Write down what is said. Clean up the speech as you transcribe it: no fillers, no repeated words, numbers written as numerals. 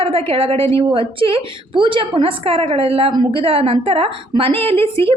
ಮರದ ಕೆಳಗಡೆ ನೀವು ಹಚ್ಚಿ ಪೂಜೆ ಪುನಸ್ಕಾರಗಳೆಲ್ಲ ಮುಗಿದ ನಂತರ ಮನೆಯಲ್ಲಿ ಸಿಹಿ.